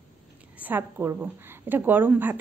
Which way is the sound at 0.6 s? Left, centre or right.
Right.